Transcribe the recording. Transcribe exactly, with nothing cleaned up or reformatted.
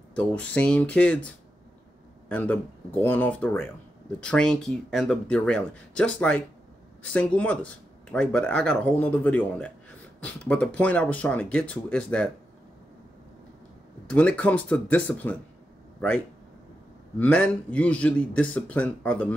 Those same kids end up going off the rail. The train keep end up derailing, just like single mothers, right? But I got a whole nother video on that. But the point I was trying to get to is that when it comes to discipline, right? Men usually discipline other men.